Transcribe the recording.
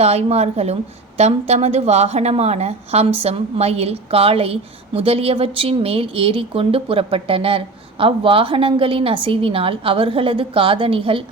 தாய்மார்களும் தம் தமது வாகனமான ஹம்சம், மயில், காளை முதலியவற்றின் மேல் ஏறிக்கொண்டு புறப்பட்டனர். அவ்வாகனங்களின் அசைவினால் அவர்களது காதணிகள்.